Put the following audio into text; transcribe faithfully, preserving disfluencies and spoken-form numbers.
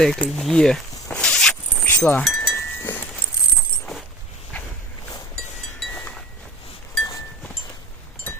Є. Пішла.